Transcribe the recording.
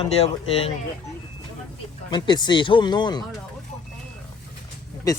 เดียวเอง มันปิด4 ทุ่มนู่น ปิด